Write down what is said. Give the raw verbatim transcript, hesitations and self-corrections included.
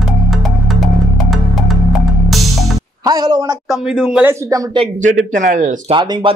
Hi hello வணக்கம், இது உங்களே Tamil tech YouTube channel. Starting.